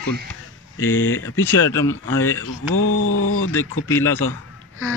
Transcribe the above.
ये पीछे आइटम है, वो देखो पीला सा।